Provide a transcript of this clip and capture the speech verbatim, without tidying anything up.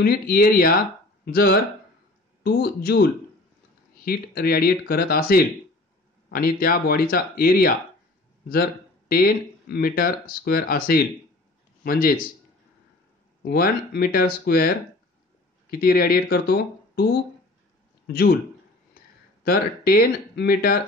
Unit area जर two joule heat radiate करत असेल आणि त्या बॉडीचा एरिया जर ten metre square असेल, म्हणजेच one metre square किती रेडिएट करतो? To joule. तर टेन मीटर.